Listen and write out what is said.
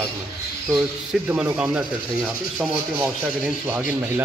तो सिद्ध मनोकामना तीर्थ है यहाँ पे। सोमवती अमावस्या के दिन सुहागिन महिला।